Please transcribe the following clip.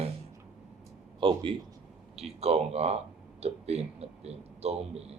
ဟုတ်ပြီဒီကောင်ကတစ်ပင်နှစ်ပင်သုံးပင်။